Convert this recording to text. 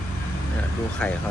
เนี่ยดูไข่เขา